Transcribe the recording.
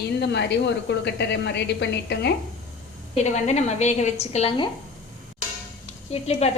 இந்த மாதிரி ஒரு கொழுக்கட்டை நம்ம ரெடி பண்ணிட்டோங்க. இதை வந்து நம்ம வேக வச்சுக்கலாங்க. இட்லி பாத்திரம்.